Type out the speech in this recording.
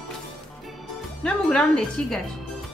No es muy grande, chicas.